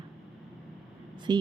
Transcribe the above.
See.